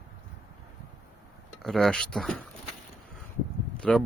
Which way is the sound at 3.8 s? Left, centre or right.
Centre.